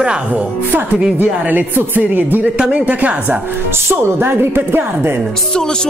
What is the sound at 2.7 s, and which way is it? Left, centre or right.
Speech, right.